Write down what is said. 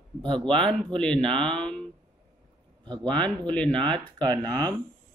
भगवान भोलेनाथ का नाम।